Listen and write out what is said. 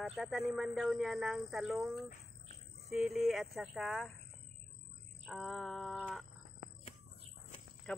Tataniman daw niya ng talong, sili at saka.